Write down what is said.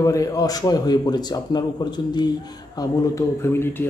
একেবারে অসহায় হয়ে পড়েছে। আপনার উপার্জন দিয়েই মূলত ফ্যামিলিটি।